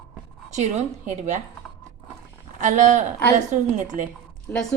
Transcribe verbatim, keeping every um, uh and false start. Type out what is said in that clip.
चिरून हिरव्या, आलं लसूण घेतले. लसूण.